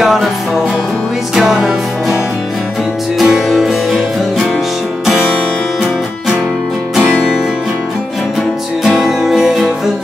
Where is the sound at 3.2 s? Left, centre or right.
Centre.